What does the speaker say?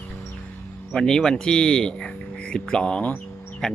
วันนี้วันที่ 12 กัน